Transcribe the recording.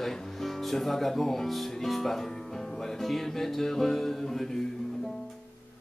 Ce vagabond s'est disparu, voilà qu'il m'était revenu.